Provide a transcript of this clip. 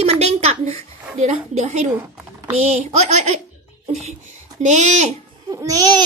มันเด้งกลับนะเดี๋ยวนะ เดี๋ยวให้ดู นี่ โอ๊ยโอ๊ยโอ๊ย นี่ นี่